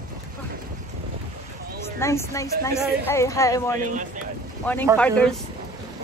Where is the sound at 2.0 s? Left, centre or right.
Centre.